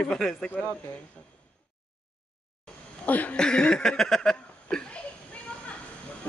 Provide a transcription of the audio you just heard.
Okay.